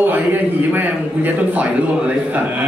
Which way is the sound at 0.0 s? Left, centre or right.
Right.